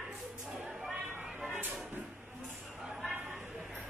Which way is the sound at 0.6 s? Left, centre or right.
Centre.